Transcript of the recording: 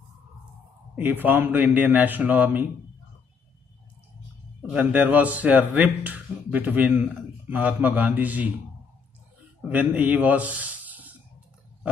He formed Indian National Army. When there was a rift between Mahatma Gandhiji, when he was